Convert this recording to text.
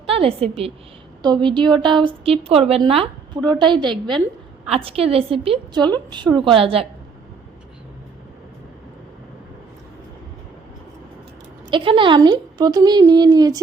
Recipe. তো ভিডিওটা skip করবেন না, পুরোটাই দেখবেন। আজকের রেসিপি চলুন শুরু করা যাক। এখানে আমি প্রথমেই নিয়ে নিয়েছি।